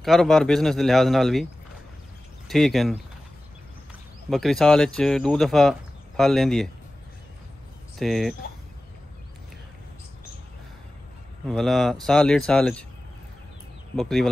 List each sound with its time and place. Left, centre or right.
0.0 s speech: centre
4.3 s speech: centre
8.0 s speech: centre
11.4 s speech: centre
13.9 s speech: centre